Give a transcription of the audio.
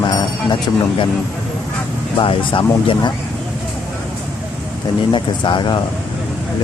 มานัดชุมนุมกัน บ่าย3 โมงเย็นฮะ ตอนนี้นักศึกษาก็